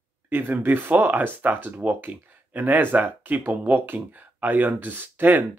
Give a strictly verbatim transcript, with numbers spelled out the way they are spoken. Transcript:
even before I started walking. And as I keep on walking, I understand.